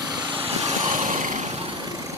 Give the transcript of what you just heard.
(no speech)